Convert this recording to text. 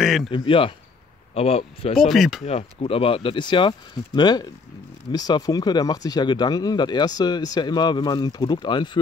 Ja, aber vielleicht Bopiep. Ja, gut, aber das ist ja, ne, Mr. Funke, der macht sich ja Gedanken. Das Erste ist ja immer, wenn man ein Produkt einführt,